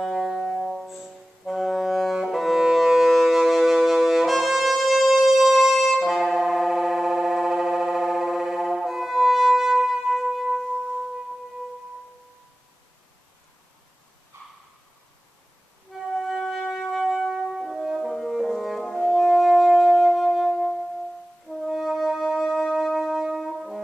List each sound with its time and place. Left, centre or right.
0.0 s music: centre
14.3 s a sound: right
15.9 s music: centre
17.5 s french horn: centre
21.5 s music: centre
22.4 s music: centre
22.7 s music: centre
23.2 s brass instrument: centre